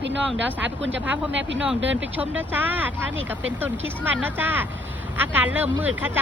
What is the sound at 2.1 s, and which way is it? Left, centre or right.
Speech, centre.